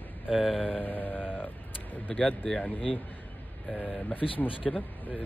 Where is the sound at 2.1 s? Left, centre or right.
Left.